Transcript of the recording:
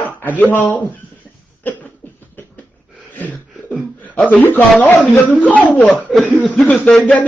I get home. I said, you calling all of me because I'm cold boy. You can say.